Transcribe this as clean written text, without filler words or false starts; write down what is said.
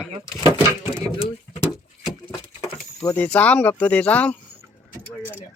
ตัวที่สามครับตัวที่สาม